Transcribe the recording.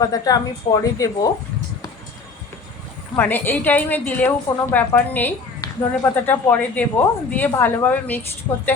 পাতাটা আমি পরে দেব, মানে এই টাইমে দিলেও কোনো ব্যাপার নেই। ধনে পাতাটা পরে দেব, দিয়ে ভালোভাবে মিক্সড করতে।